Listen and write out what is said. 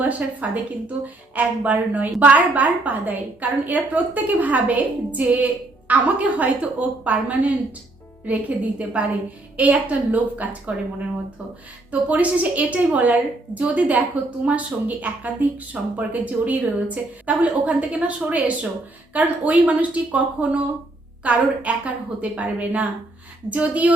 ভালোবাসার ফাঁদে কিন্তু একবার নয়, বারবার পা দেয়। কারণ এরা প্রত্যেকে ভাবে যে আমাকে হয়তো ও পার্মানেন্ট রেখে দিতে পারে, এই একটা লোভ কাজ করে মনের মধ্যে। তো পরিশেষে এটাই বলার, যদি দেখো তোমার সঙ্গে একাধিক সম্পর্কে জড়িয়ে রয়েছে, তাহলে ওখান থেকে না সরে এসো, কারণ ওই মানুষটি কখনো কারোর একার হতে পারবে না। যদিও।